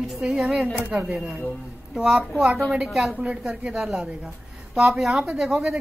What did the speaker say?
से ही हमें एंटर कर देना है, तो आपको ऑटोमेटिक कैलकुलेट करके इधर ला देगा। तो आप यहाँ पे देखोगे।